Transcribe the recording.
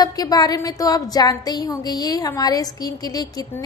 के बारे में तो आप जानते ही होंगे, ये हमारे स्किन के लिए कितने।